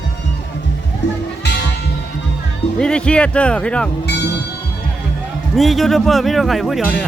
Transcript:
มีแต่ครีเอเตอร์พี่น้อง มียูทูบเบอร์ มีแต่ข่อยผู้เดียวนี่ล่ะ